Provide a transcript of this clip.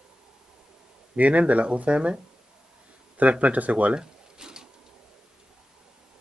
Vienen de la UCM tres planchas iguales.